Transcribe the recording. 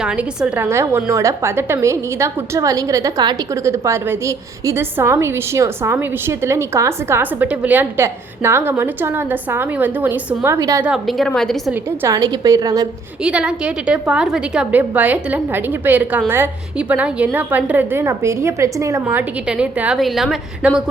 ஜானகி சொல்கிறாங்க, உன்னோட பதட்டமே நீ தான் குற்றவாளிங்கிறத காட்டி கொடுக்குது பார்வதி. இது சாமி விஷயம், சாமி விஷயத்தில் நீ காசுக்கு ஆசைப்பட்டு விளையாண்டுட்ட, நாங்கள் மன்னிச்சாலும் அந்த சாமி வந்து உன்னை சும்மா விடாது அப்படிங்கிற மாதிரி சொல்லிட்டு ஜானகி போயிடுறாங்க. இதெல்லாம் கேட்டுட்டு பார்வதிக்கு அப்படியே பயத்தில் நடுங்கி போயிருக்காங்க. இப்போ நான் என்ன பண்ணுறது, நான் பெரிய பிரச்சனையில் மாட்டிக்கிட்டேனே, தேவையில்லாமல் நம்ம.